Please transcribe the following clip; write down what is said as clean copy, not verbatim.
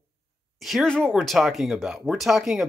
Here's what we're talking about. We're talking